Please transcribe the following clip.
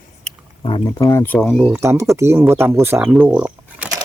บาดนี้ประมาณ 2 โล ตามปกติมันบ่ต่ำกว่า 3 โลหรอก